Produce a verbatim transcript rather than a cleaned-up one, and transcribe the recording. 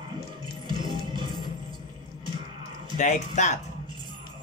Take that!